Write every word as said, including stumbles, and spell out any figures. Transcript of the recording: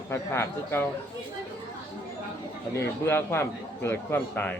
พลัดพรากคือเก่า อันนี้เบื่อความเกิดความตาย